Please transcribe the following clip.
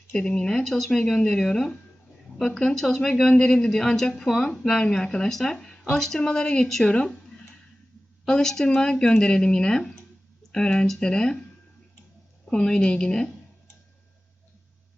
Dedim yine. Çalışmaya gönderiyorum. Bakın, çalışmaya gönderildi diyor. Ancak puan vermiyor arkadaşlar. Alıştırmalara geçiyorum. Alıştırma gönderelim yine öğrencilere konuyla ilgili.